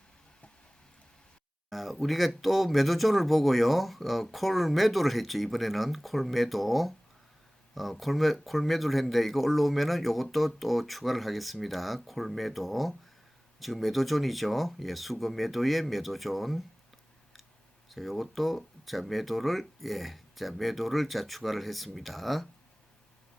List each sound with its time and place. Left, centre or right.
1.7 s speech: centre
17.8 s speech: centre